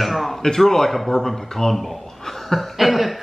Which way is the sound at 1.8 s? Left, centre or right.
Centre.